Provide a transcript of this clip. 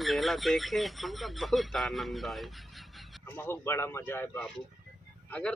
मेला देखे, हमका बहुत आनंद आए। हमहू बड़ा मजा आए बाबू। अगर।